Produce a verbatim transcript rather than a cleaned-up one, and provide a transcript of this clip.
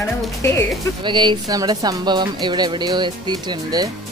Okay. അപ്പൊ guys, നമ്മുടെ സംഭവം ഇവിടെ എവിടെയോ എത്തിയിട്ടുണ്ട്.